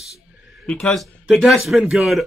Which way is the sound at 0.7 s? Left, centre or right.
Left.